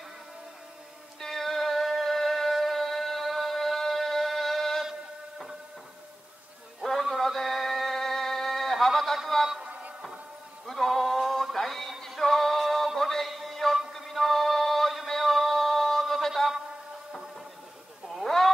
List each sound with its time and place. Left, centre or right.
1.2 s music: centre
6.8 s music: centre
8.7 s speech: centre
9.6 s music: right
10.7 s music: centre
11.5 s mantra: centre
12.2 s music: centre
15.0 s a sound: centre
18.1 s a sound: centre